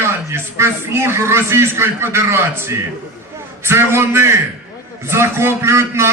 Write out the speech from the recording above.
Спецслужб Російської Федерації. Це вони захоплюють.